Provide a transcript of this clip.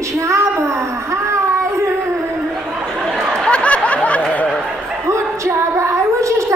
Jabba, hi. Look, Jabba, I was just